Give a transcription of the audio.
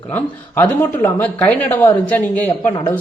அது மட்டும் இல்லாமல் கை நடவா இருந்துச்சா நீங்கள் எப்போ நடவு